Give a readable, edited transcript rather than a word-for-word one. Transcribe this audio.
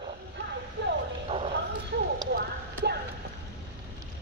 蔡秀玲、彭树广、向。